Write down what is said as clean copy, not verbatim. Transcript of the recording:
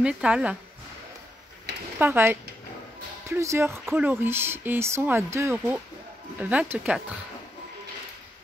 Métal. Pareil, plusieurs coloris et ils sont à 2,24 €.